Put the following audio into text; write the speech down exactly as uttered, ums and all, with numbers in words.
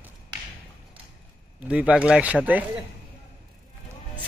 দুই পাগলা একসাথে।